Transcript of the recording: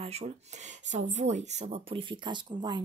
Sau voi să vă purificați cumva.